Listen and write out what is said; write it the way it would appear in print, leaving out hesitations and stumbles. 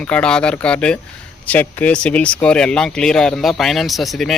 Card, Aadhaar card, cheque, CIBIL score எல்லாம் கிளியராக இருந்தால் ஃபைனான்ஸ் வசதியுமே.